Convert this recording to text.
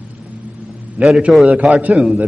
An editorial cartoon that